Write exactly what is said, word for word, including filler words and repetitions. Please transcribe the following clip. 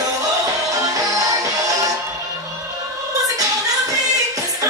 What's it gonna be? 'Cause